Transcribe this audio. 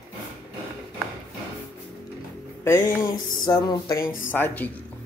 Pensa num trem sadio.